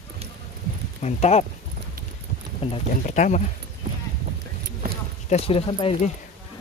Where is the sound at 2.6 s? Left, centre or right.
Left.